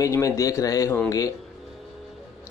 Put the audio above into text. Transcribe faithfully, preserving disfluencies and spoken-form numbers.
Image में देख रहे होंगे।